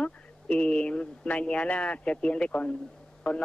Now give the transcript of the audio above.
Y mañana se atiende con